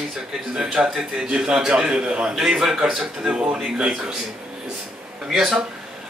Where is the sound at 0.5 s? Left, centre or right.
Right.